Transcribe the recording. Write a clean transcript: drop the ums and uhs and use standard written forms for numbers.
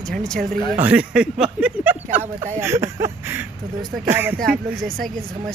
झंड चल रही है। अरे क्या बताए आप लोग को। तो दोस्तों क्या बताए आप लोग, जैसा कि समझ।